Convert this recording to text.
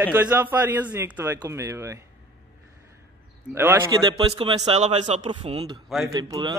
É coisa uma farinhazinha que tu vai comer, velho. Eu acho que depois que começar ela vai só pro fundo. Vai não tem problema.